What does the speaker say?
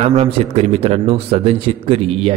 राम राम शेतकरी मित्रांनो, सदन शेतकरी या.